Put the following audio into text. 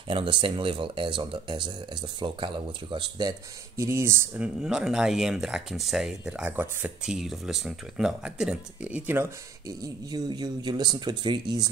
And on the same level as the Flowcolor with regards to that. It is not an IEM that I can say that I got fatigued of listening to it. No, I didn't. You know, you listen to it very easily.